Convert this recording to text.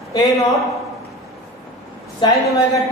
A naught sine omega.